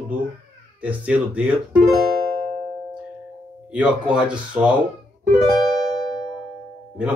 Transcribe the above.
Do terceiro dedo. E o acorde Sol. Mesma